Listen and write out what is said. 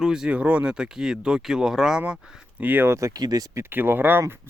Друзі, грони такі до кілограма. Є отакі десь під кілограм.